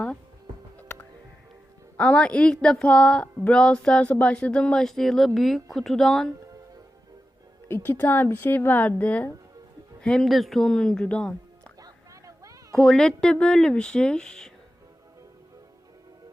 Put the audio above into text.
Ama ilk defa Brawl Stars'a başladım başlayalı büyük kutudan iki tane bir şey verdi. Hem de sonuncudan. Colette de böyle bir şey.